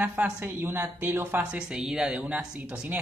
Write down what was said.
Anafase y una telofase seguida de una citocinesis.